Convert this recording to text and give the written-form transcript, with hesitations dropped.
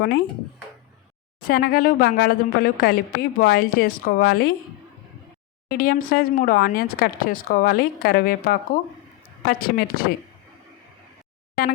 శనగలు బంగాళదుంపలు కలిపి బాయిల్ చేసుకోవాలి. Medium size 3 onions cut చేసుకోవాలి. కరివేపాకు, పచ్చిమిర్చి.